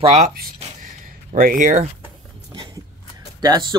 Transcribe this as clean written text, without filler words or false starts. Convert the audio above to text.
Props right here. That's the